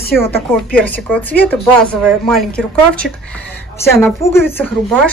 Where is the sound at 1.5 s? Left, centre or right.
Centre.